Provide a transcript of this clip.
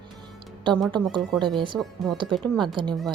Tomato ముక్కలు కూడా వేసి మూత పెట్టి మగ్గనివ్వాలి.